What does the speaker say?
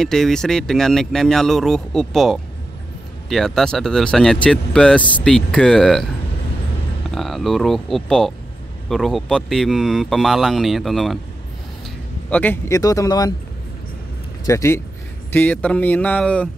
Dewi Sri dengan nickname-nya Luruh Upo. Di atas ada tulisannya Jetbus 3. Nah, Luruh Upo. Luruh Upo tim Pemalang nih teman-teman. Oke, itu teman-teman. Jadi di terminal